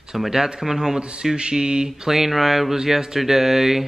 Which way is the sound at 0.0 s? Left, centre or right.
Centre.